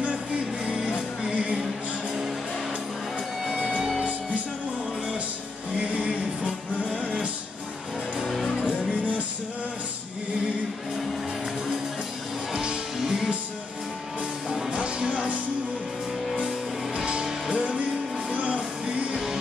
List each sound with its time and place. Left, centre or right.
0.7 s music: right
1.3 s music: right
3.4 s music: centre
5.8 s music: right
13.0 s music: centre
14.7 s music: right
16.9 s music: right
18.3 s music: right